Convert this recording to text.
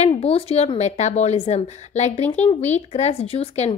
Can boost your metabolism. Like drinking wheatgrass juice can